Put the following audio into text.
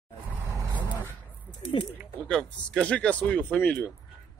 Ну-ка, скажи-ка свою фамилию.